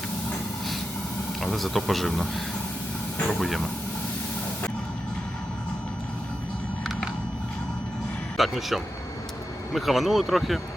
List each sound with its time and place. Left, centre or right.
1.4 s a man's voice: centre
3.2 s a sound: centre
3.4 s a man's voice: centre
8.4 s a man's voice: centre